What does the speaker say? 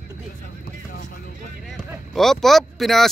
Op, op, pinas.